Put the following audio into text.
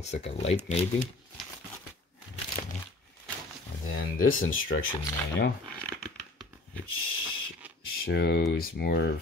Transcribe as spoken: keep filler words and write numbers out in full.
Looks like a light maybe. Okay. And then this instruction manual, which shows more.